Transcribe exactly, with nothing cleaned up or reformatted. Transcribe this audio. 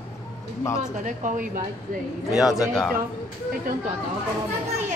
你妈在咧讲伊无爱坐，不要这个啊。彼种大头讲我无。